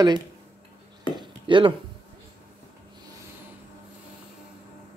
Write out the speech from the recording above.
ये लो।